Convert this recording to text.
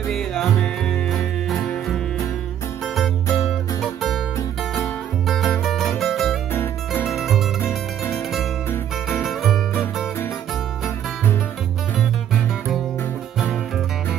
Olvídame.